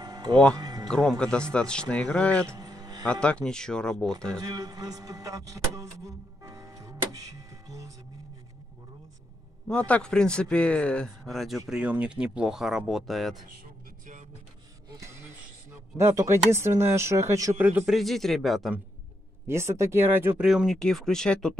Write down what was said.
О, громко достаточно играет, а так ничего, работает. Ну а так, в принципе, радиоприемник неплохо работает. Да, только единственное, что я хочу предупредить, ребята. Если такие радиоприемники включать, то